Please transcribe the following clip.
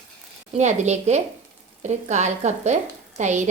ഇനി അതിലേക്ക് ഒരു 1/4 കപ്പ് തൈര്.